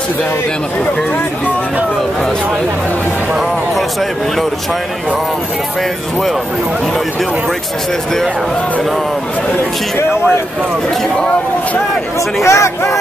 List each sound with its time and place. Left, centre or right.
12.4 s speech: left